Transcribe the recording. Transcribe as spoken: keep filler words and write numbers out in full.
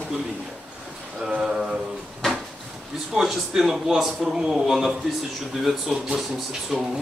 Покоління. Е, Військова частина була сформована в тисяча дев'ятсот вісімдесят сьомому.